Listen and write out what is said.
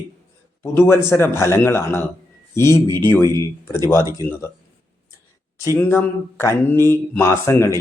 പുതുവത്സര ഫലങ്ങളാണ് ഈ വീഡിയോയിൽ പ്രതിപാദിക്കുന്നത്. ചിങ്ങം, കന്നി മാസങ്ങളിൽ.